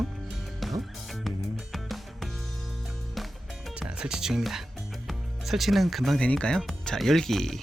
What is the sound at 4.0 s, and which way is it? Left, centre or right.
Speech, centre.